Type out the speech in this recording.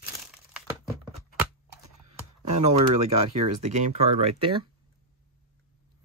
And all we really got here is the game card right there.